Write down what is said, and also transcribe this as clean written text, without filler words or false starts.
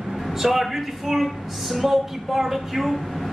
So our beautiful smoky barbecue.